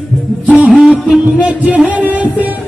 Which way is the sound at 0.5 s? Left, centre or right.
Centre.